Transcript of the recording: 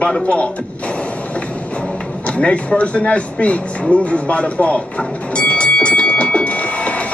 By default. Next person that speaks loses by default.